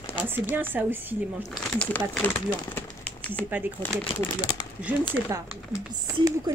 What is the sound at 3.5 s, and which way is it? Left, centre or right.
Speech, centre.